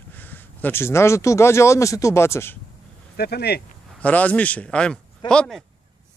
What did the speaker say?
Znači, znaš da tu gađa, odmah se tu bacaš. Stefane! Razmišljaj, ajmo. Hop! Stefane!